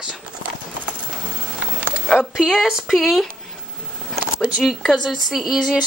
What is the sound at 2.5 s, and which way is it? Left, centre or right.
Speech, centre.